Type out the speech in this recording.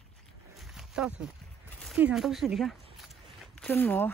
到处地上都是，你看，榛蘑。